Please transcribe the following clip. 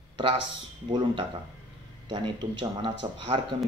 त्रास बोलून टाका. त्याने तुमच्या मनाचा भार कमी.